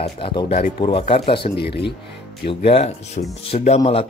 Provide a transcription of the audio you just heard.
Atau dari Purwakarta sendiri juga sudah melakukan.